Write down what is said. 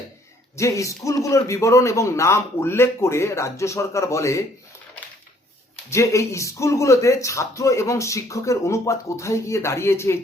যে স্কুলগুলোর বিবরণ এবং নাম উল্লেখ করে রাজ্য সরকার বলে যে এই স্কুলগুলোতে ছাত্র এবং শিক্ষকের অনুপাত কোথায় গিয়ে দাঁড়িয়েছে।